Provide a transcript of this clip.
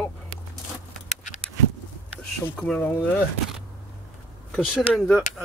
There's some coming along there. Considering that